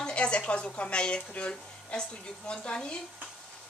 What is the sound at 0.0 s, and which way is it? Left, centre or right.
Speech, centre.